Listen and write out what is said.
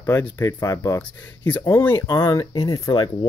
But I just paid $5. He's only on in it for like